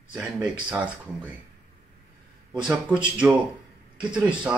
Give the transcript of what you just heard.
जहन में एक साथ घूम गई। वो सब कुछ जो कितने साल।